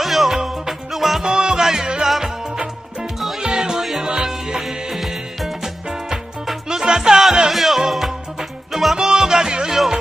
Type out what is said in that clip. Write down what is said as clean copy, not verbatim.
Yo, nuwa muga yiramu. Oye, oye, wasie. Nusasa yo, nuwa muga yo.